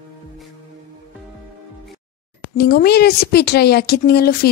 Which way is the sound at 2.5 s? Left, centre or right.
Left.